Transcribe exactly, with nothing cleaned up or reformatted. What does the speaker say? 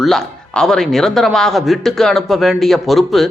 உள்ளார். அவரை நிரந்தரமாக வீட்டுக்கு அனுப்ப வேண்டிய பொறுப்பு.